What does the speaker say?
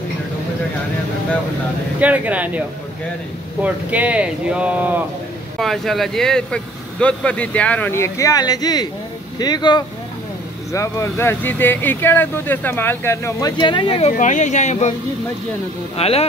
केड़े ग्रां दे हो? कोटके जी। माशाअल्लाह जी, दुध पत्ती तैयार होनी है। क्या हाल है जी? ठीक हो? जबरदस्त जी। ते एह् केह्ड़ा दुद्ध इस्तेमाल करने हो? मज्झें ना या गाइयां शाइयां? जी, मज्झें ना दुद्ध। हला।